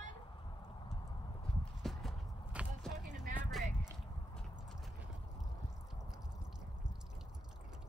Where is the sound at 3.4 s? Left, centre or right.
Centre.